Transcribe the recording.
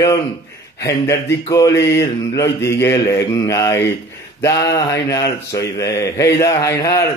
ענדערט די קאלירן לויט די געלעגנהייט. דיין הארץ, אוי וויי, דיין הארץ.